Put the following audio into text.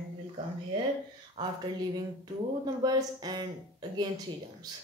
And will come here after leaving 2 numbers and again 3 jumps.